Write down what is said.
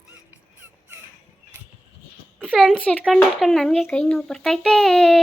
Friends, ಇಟ್ಕೊಂಡು ಇಟ್ಕೊಂಡು ನನಗೆ ಕೈ ನೋವು ಬರ್ತೈತೆ.